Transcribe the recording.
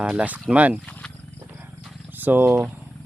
Last month. So,